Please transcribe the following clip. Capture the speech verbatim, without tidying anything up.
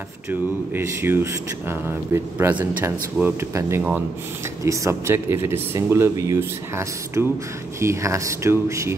Have to is used uh, with present tense verb depending on the subject. If it is singular, we use has to, he has to, she.